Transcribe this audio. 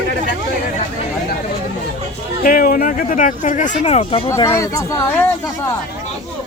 এ ওনাকে তো ডাক্তার কাছে নাও, তারপর দেখা যাচ্ছে।